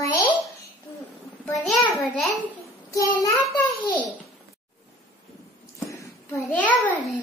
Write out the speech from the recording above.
पर्यावरण कहलाता है। पर्यावरण।